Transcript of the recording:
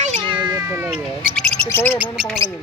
Maya pala yan. Ito yan, ano pangalan niya?